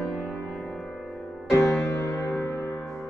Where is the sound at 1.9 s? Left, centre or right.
Left.